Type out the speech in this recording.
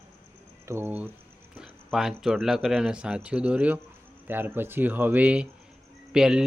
તો 5 ચોટલા કર્યા અને સાથીઓ દોર્યો. ત્યાર પછી હવે પહેલી.